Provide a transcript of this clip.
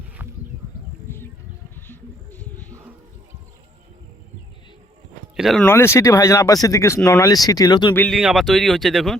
এটা হলো knowledge city ভাইজান, আব্বাস সিদ্দিকী নলেজ সিটি, নতুন বিল্ডিং আবার তৈরি হচ্ছে দেখুন।